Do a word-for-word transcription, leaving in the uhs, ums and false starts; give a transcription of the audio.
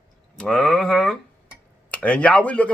Uh-huh. And y'all, we looking.